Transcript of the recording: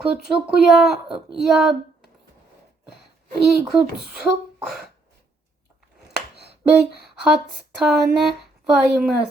Küçük bir hastane varmış.